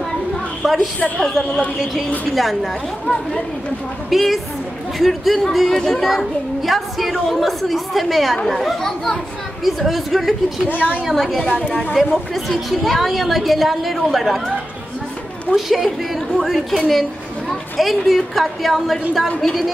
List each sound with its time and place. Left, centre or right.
0.7 s speech: left
1.2 s a woman's voice: centre
3.1 s a child's voice: centre
4.1 s a woman's voice: centre
6.0 s a woman's voice: centre
10.7 s a woman's voice: left
11.1 s a woman's voice: centre
15.5 s a woman's voice: centre